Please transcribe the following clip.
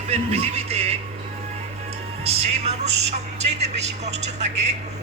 পৃথিবীতে সেই মানুষ সবচেয়ে বেশি কষ্টে থাকে।